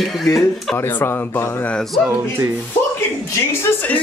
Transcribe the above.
Body from body and home team. Fucking Jesus is.